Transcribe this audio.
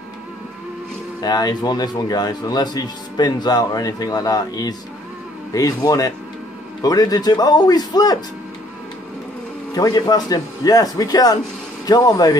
Yeah, he's won this one, guys. Unless he spins out or anything like that, he's won it. But we did do. Oh, he's flipped! Can we get past him? Yes, we can. Come on, baby.